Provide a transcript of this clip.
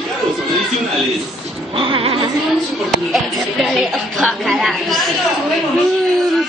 It's a really apocalypse.